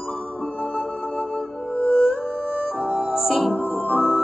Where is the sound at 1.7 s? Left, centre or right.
Left.